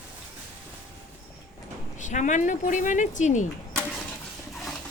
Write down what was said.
সামান্য পরিমাণে চিনি।